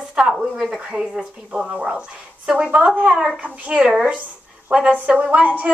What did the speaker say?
Thought we were the craziest people in the world. So we both had our computers with us. So we went to